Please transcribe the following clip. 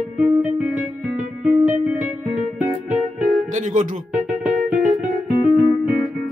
Then you go to.